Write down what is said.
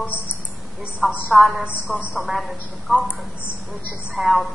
Is Australia's Coastal Management Conference, which is held